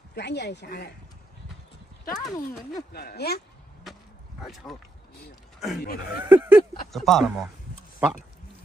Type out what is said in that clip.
关键下来。咋弄的？你。还强。这罢了吗？罢了。